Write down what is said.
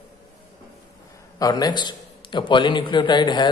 Or next, a polynucleotide